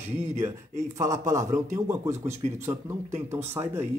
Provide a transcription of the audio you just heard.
Gíria, e falar palavrão, tem alguma coisa com o Espírito Santo? Não tem, então sai daí.